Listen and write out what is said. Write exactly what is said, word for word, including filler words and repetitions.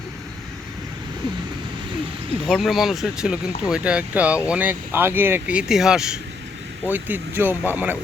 ধর্মের মানুষের ছিল, কিন্তু এটা একটা অনেক আগের একটা ইতিহাস, ঐতিহ্য, মানে।